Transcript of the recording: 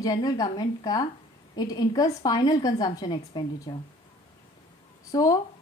General government का it incurs final consumption expenditure. So